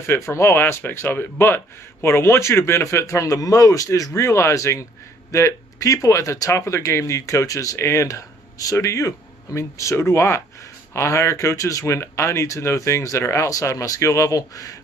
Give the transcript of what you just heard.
From all aspects of it. But what I want you to benefit from the most is realizing that people at the top of their game need coaches, and so do you. I mean, so do I. I hire coaches when I need to know things that are outside my skill level.